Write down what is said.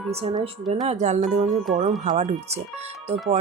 বিছানায় শুলে না জানলা দিয়ে মনে গরম হাওয়া ঢুকছে। তো।